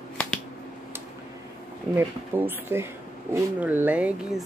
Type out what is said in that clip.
Me puse unos leggings.